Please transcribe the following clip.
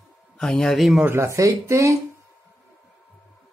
Añadimos l'aceite.